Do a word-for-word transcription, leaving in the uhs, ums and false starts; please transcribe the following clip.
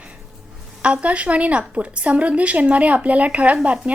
आकाशवाणी नागपूर. समृद्धी शेनमारे आपल्याला ठळक बातम्या.